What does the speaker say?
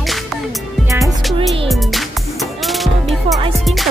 Ice cream. Oh, before ice cream.